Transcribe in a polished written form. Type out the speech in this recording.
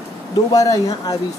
દોબારા અહીંયા આવીશું.